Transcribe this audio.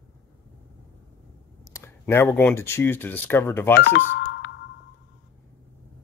Now we're going to choose to discover devices.